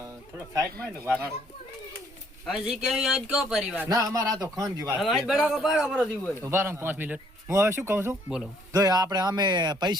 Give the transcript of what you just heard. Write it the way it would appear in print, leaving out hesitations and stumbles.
થોડોક સાઈડમાં ને વાત. હજી કેવી આજ કો પરિવાર? ના, અમારા તો ખાનગી વાત છે. હવે આજ બડાકો પાડો પરો દીવો. ઉભા રહો 5 મિનિટ. હું હવે શું કહું છું? બોલો. જો આપણે અમે પૈસા.